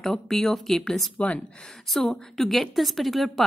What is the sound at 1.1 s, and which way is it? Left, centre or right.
Speech, left.